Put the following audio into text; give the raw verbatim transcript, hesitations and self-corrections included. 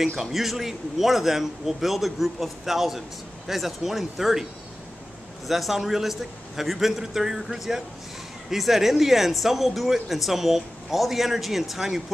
Income. Usually one of them will build a group of thousands. Guys, that's one in thirty. Does that sound realistic? Have you been through thirty recruits yet? He said, in the end, some will do it and some won't. All the energy and time you put